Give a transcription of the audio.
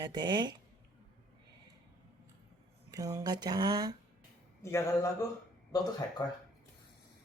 돼. 병원 가자. 네가 갈라고? 너도 갈 거야.